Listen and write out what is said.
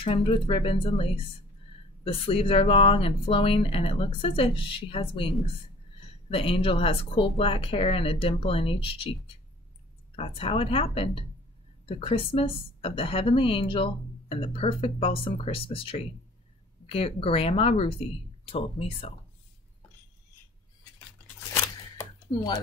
Trimmed with ribbons and lace. The sleeves are long and flowing, and it looks as if she has wings. The angel has coal black hair and a dimple in each cheek. That's how it happened. The Christmas of the Heavenly Angel and the perfect balsam Christmas tree. Grandma Ruthie told me so. What